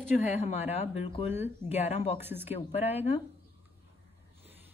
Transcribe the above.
जो है हमारा बिल्कुल 11 बॉक्सेस के ऊपर आएगा।